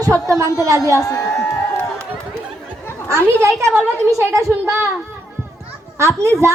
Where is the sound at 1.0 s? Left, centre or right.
Left.